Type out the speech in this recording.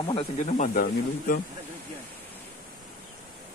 Nek sing kene mandangin itu.